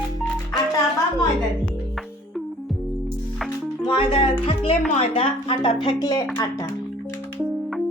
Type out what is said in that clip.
আটা বা ময়দা দিয়ে। ময়দা থাকলে ময়দা, আটা থাকলে আটা।